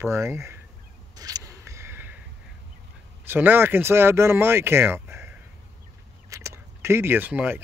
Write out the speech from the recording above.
Spring. So now I can say I've done a mite count. Tedious mite